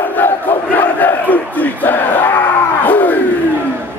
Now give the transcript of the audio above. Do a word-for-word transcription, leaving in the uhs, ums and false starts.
Komrene.